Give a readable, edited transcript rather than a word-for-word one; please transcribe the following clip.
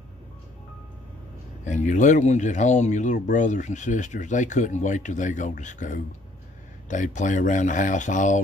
And your little ones at home, your little brothers and sisters, they couldn't wait till they go to school. They'd play around the house all